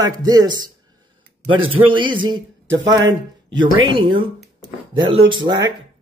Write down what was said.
Like this, but it's real easy to find uranium that looks like